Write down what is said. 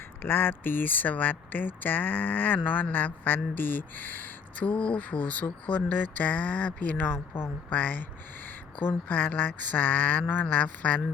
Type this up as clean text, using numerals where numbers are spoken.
ราตรีสวัสดิ์เด้อจ้า นอนหลับฝันดี สู่ผู้สู่คนเด้อจ้า พี่น้องป้องปาย คุณพระรักษา นอนหลับฝัน